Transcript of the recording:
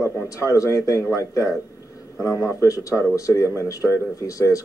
Up on titles or anything like that. I know my official title was city administrator. If he says